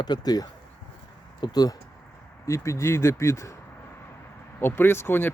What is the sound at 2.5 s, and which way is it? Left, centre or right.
Speech, left.